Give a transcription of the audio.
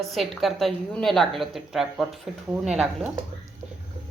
Set करता येऊ नाही लागलं, ते ट्रायपॉड फिट होऊ नाही लागलं.